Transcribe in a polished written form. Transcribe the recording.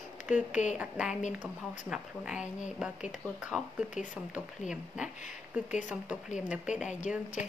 គឺគេអត់ដែលមានកំហុសសម្រាប់ខ្លួនឯងទេ។ បើគេធ្វើខុស គឺគេសុំទោសភ្លាមណា គឺគេសុំទោសភ្លាម។ នៅពេលដែលយើងចេះ